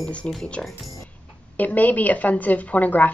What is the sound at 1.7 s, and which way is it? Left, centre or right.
A woman's voice, left.